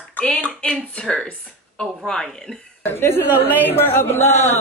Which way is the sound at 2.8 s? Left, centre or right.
Left.